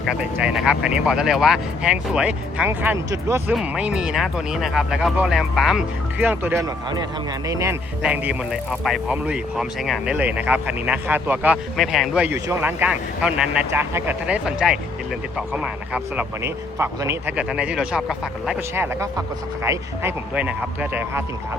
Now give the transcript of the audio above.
การตัดสินใจนะครับคันนี้บอกได้เลยว่าแฮงสวยทั้งคันจุดรั่วซึมไม่มีนะตัวนี้นะครับแล้วก็พวกแรมปั๊มเครื่องตัวเดิมของเขาเนี่ยทำงานได้แน่นแรงดีหมดเลยเอาไปพร้อมลุยพร้อมใช้งานได้เลยนะครับคันนี้นะค่าตัวก็ไม่แพงด้วยอยู่ช่วงล้านกลางเท่านั้นนะจ๊ะถ้าเกิดท่านได้สนใจอย่าลืมติดต่อเข้ามานะครับสำหรับวันนี้ฝากไว้ตรงนี้ถ้าเกิดท่านใดที่เราชอบก็ฝากกดไลค์กดแชร์แล้วก็ฝากกด subscribe ให้ผมด้วยนะครับเพื่อจะไม่พลาดสินค้า